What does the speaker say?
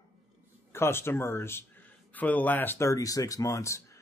customers for the last 36 months.